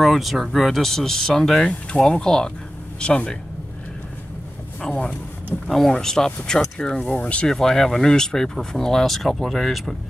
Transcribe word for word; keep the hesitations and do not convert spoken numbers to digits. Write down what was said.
Roads are good. This is Sunday, twelve o'clock, Sunday. I want I want to stop the truck here and go over and see if I have a newspaper from the last couple of days, but.